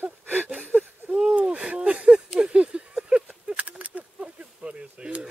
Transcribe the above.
Oh, fuck. This is the fucking funniest thing I've ever.